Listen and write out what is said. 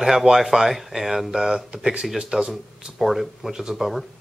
Have Wi-Fi, and the Pixii just doesn't support it, which is a bummer.